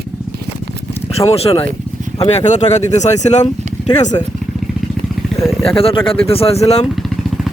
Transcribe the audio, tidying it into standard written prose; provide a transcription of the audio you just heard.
সমস্যা নাই। আমি 1000 টাকা দিতে চাইছিলাম, ঠিক আছে, 1000 টাকা দিতে চাইছিলাম।